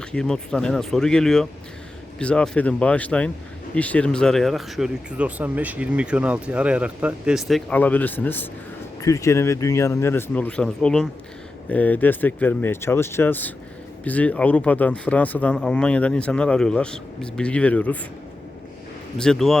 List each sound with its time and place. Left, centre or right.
0.1 s speech: centre
19.2 s speech: centre